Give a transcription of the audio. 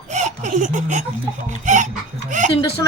3টের সময়।